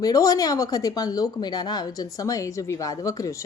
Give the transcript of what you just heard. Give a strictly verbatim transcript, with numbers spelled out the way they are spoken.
મેળો અને આ વખતે પણ લોકમેળાના આયોજન સમયે જ વિવાદ વકર્યો છે.